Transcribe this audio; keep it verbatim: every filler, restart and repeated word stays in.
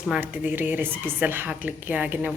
ಮಾಡ್ತಿದ್ದೀರಿ ರೆಸಿಪೀಸಲ್ಲಿ ಹಾಕಲಿಕ್ಕೆ. ಹಾಗೆಯೇ.